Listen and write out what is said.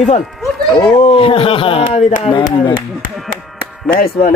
ओ दामी दामी दामी, नाइस वान।